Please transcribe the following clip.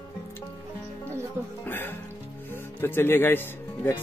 तो चलिए गाइस, देख।